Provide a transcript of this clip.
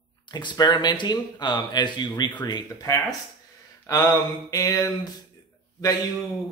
experimenting as you recreate the past, and that you